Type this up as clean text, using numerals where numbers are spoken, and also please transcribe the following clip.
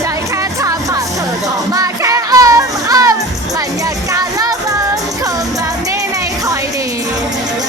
ได้แค่ทาปากเธอก็มาแค่เอิมเอิมบรรยากาศเริ่มเริ่มคงแบบนี้ไม่ค่อยดี